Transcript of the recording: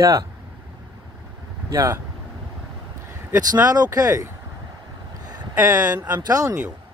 Yeah. Yeah. It's not okay. And I'm telling you,